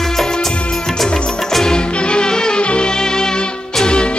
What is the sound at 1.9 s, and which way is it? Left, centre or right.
Music, left.